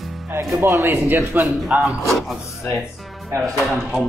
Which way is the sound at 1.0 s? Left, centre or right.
Right.